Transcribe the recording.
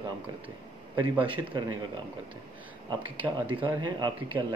काम करते हैं, परिभाषित करने का काम करते हैं। आपके क्या अधिकार हैं, आपके क्या।